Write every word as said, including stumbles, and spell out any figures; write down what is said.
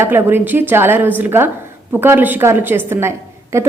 విడాకుల గురించి చాలా రోజులుగా పుకార్లు షికార్లు చేస్తున్నాయి. గత.